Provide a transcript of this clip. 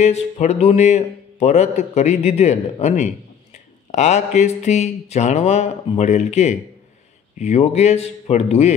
ફળદુને પરત કરી દીધેલ અને આ કેસથી જાણવા મળેલ કે યોગેશ ફળદુએ.